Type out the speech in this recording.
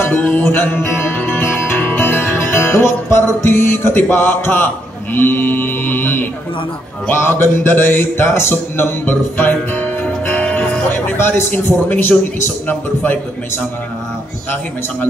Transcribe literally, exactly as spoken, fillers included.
Lunan. Duwag parti katibaka. Hmm. Wagan daday tasok number five. For everybody's information, it is of number five. At may isang uh, putahe, may isang.